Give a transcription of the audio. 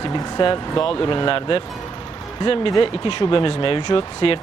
Bitkisel doğal ürünlerdir. Bizim bir de iki şubemiz mevcut. Siirt.